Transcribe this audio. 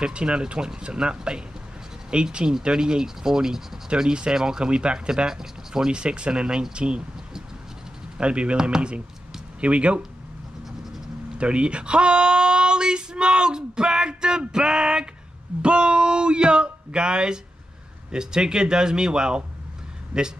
15 out of 20, so not bad. 18, 38, 40, 37. Can we back to back? 46 and a 19. That'd be really amazing. Here we go. 30. Holy smokes! Back to back! Booyah! Guys, this ticket does me well. This